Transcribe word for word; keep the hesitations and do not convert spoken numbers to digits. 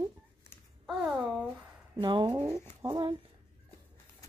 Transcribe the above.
Oh. No, hold on.